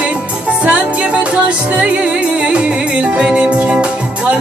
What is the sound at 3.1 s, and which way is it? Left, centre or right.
Music, centre.